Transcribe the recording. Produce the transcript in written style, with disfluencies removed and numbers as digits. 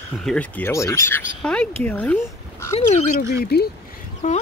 Here's Gilly. Hi, Gilly. Hello, little baby.